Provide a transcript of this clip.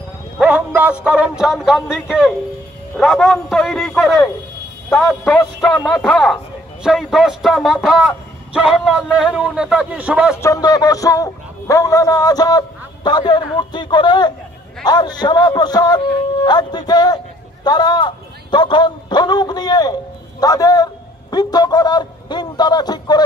মোহনদাস করমচাঁদ গান্ধীকে রাবণ তৈরি করে তার 10টা মাথা, সেই 10টা মাথা জওহরলাল নেহেরু, নেতাজি সুভাষচন্দ্র বসু, মৌলানা আজাদ তাদের মূর্তি করে, আর শ্যামাপ্রসাদ একদিকে, তারা তখন ধনুক নিয়ে তাদের বিদ্ধ করার দিন তারা ঠিক করে।